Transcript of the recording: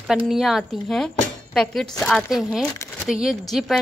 पन्नियाँ आती हैं, पैकेट्स आते हैं, तो ये जिप।